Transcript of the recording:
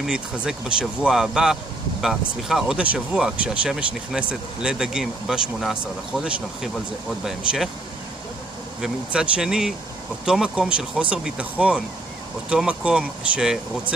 להתחזק בשבוע הבא, סליחה, עוד השבוע, כשהשמש נכנסת לדגים ב-18 לחודש, נרחיב על זה עוד בהמשך. ומצד שני, אותו מקום של חוסר ביטחון, אותו מקום שרוצה